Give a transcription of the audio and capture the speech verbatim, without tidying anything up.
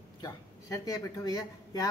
क्या? शर्त यह है पिट्ठू भैया कि आप।